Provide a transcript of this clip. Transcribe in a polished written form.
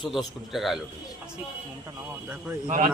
110 কোটি টাকা অ্যালট হয়েছে। দেখো।